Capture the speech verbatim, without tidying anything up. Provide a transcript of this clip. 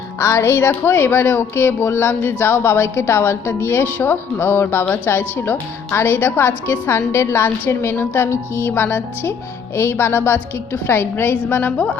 আর এই দেখো, এবারে ওকে বললাম যে যাও বাবাইকে টাওয়ালটা দিয়ে এসো, ওর বাবা চাইছিল। আর এই দেখো আজকে সানডের লাঞ্চের মেনুতে আমি কি বানাচ্ছি, এই বানাবো আজকে একটু ফ্রাইড রাইস বানাবো।